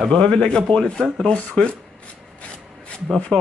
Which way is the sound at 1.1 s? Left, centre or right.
Left.